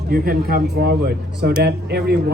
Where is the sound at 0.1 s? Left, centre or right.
Right.